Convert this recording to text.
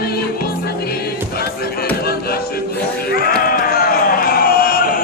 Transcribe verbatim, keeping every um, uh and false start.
Его согреть, как согрела наши души.